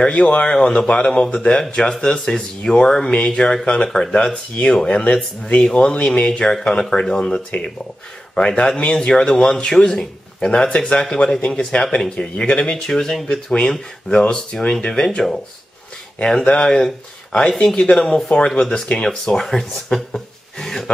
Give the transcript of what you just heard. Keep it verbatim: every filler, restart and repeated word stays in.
There you are on the bottom of the deck. Justice is your major arcana card. That's you. And it's the only major arcana card on the table, right? That means you're the one choosing. And that's exactly what I think is happening here. You're gonna be choosing between those two individuals. And uh, I think you're gonna move forward with this King of Swords.